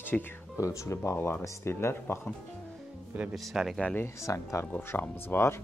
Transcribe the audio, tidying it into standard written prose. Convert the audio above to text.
Kiçik ölçülü bağları istəyirlər. Baxın, belə bir səliqəli sanitar qovşağımız var.